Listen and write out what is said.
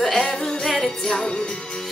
Ever let it down.